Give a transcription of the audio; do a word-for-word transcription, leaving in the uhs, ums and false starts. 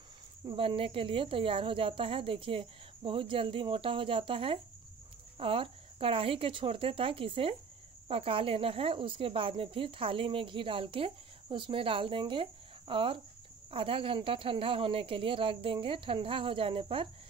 बनने के लिए तैयार हो जाता है। देखिए बहुत जल्दी मोटा हो जाता है और कढ़ाई के छोड़ते तक इसे पका लेना है। उसके बाद में फिर थाली में घी डाल के उसमें डाल देंगे और आधा घंटा ठंडा होने के लिए रख देंगे। ठंडा हो जाने पर।